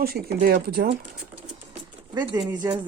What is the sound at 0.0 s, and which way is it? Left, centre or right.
Speech, right.